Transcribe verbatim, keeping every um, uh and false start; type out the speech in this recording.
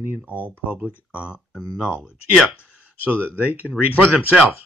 Any and all public uh, knowledge. Yeah, so that they can read for themselves.